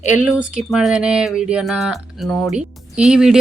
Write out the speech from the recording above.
ಎಲ್ಲೂ ಸ್ಕಿಪ್ ಮಾಡ್ದೇ ವಿಡಿಯೋನ ನೋಡಿ. ಈ ವಿಡಿಯೋ.